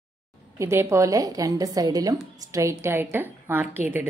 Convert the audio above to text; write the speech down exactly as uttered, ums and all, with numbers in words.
ഇതേപോലെ രണ്ട് സൈഡിലും സ്ട്രെയിറ്റ് ആയിട്ട് മാർക്ക് ചെയ്തെടുത്തു.